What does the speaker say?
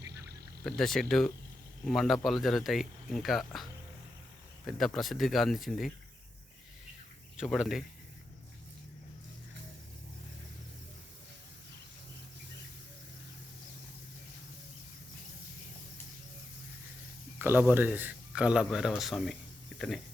పెద్ద షెడ్డు, మండపాలు జరుగుతాయి. ఇంకా పెద్ద ప్రసిద్ధిగాంచింది. చూపడండి. కాలభైరవ స్వామి ఇతనే.